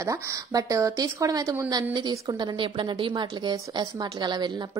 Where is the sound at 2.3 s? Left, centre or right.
Right.